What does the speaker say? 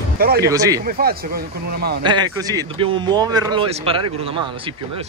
Quindi Però io così. Come faccio con una mano? Così, dobbiamo muoverlo e sparare con una mano. Sì, più o meno.